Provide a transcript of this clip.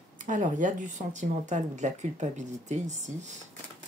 Alors, il y a du sentimental ou de la culpabilité ici.